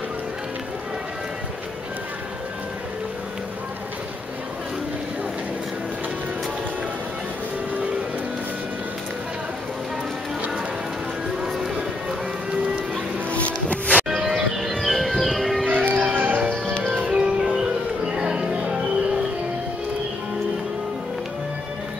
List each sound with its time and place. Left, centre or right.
11.4 s music: centre
13.3 s music: left
14.0 s music: centre
14.7 s music: centre
15.8 s music: right
16.1 s music: right
17.1 s music: centre